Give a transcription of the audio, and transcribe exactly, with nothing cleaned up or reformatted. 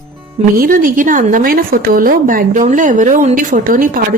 మీరు దిగిన అందమైన ఫోటోలో బ్యాక్గ్రౌండ్లో ఎవరో ఉండి ఫోటోని పాడు.